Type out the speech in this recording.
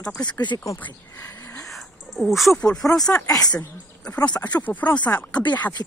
D'après ce que j'ai compris. وشوفوا فرنسا أحسن، فرنسا، شوفوا فرنسا قبيحة في.